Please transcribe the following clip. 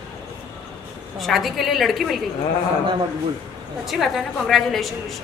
शादी के लिए लड़की मिल गई, अच्छी बात है ना, कॉन्ग्रेचुलेशन।